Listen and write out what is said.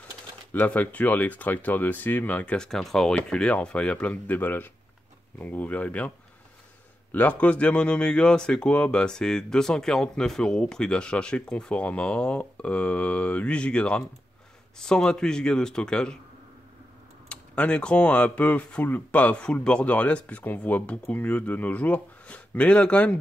La facture, l'extracteur de SIM, un casque intra-auriculaire, enfin il y a plein de déballages. Donc vous verrez bien. L'Archos Diamond Omega, c'est quoi? Bah, c'est 249 €, prix d'achat chez Conforama, 8 Go de RAM, 128 Go de stockage. Un écran un peu full, pas full borderless, puisqu'on voit beaucoup mieux de nos jours, mais il a quand même